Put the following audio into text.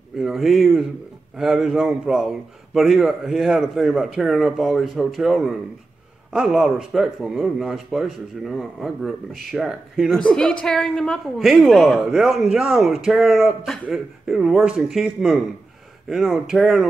You know, he had his own problems, but he had a thing about tearing up all these hotel rooms. I had a lot of respect for him. Those were nice places, you know. I grew up in a shack, you know. Was he tearing them up? Or was he was. Elton John was tearing up. It was worse than Keith Moon. You know, tearing